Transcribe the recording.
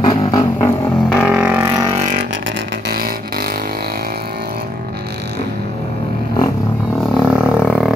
(no speech)